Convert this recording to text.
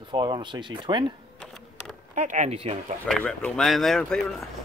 The 500cc twin at Andy Tiana Club. Very reputable man there, Peter, isn't it?